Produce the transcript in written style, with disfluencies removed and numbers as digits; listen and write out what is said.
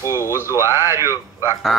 O usuário, a